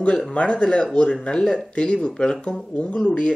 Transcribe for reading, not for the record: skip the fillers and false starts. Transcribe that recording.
உங்கள் மனதுல ஒரு நல்ல தெளிவு பிறக்கும். உங்களுடைய